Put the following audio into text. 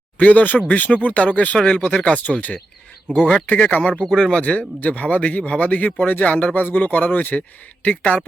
প্রিয় দর্শক, বিষ্ণুপুর তারকেশ্বর রেলপথের কাজ চলছে। গোঘাট থেকে কামারপুকুরের মাঝে যে ভাবাদিঘির পরে যে আন্ডারপাসগুলো করা রয়েছে, ঠিক তার।